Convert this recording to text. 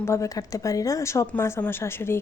ভাবে কাটতে পারি না, সব মাছ আমার শাশুড়ি।